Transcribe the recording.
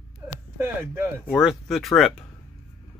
Yeah, it does. Worth the trip.